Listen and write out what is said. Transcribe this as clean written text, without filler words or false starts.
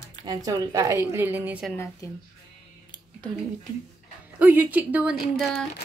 And so, ay, lilinisan natin. Ito you eating? Oh, you check the one in the.